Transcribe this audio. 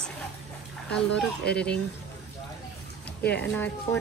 A lot of editing. Yeah, and I thought